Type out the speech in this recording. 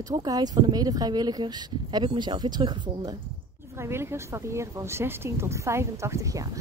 Betrokkenheid van de medevrijwilligers heb ik mezelf weer teruggevonden. De vrijwilligers variëren van 16 tot 85 jaar.